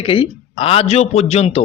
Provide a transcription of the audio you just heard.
থেকেই আজও পর্যন্ত।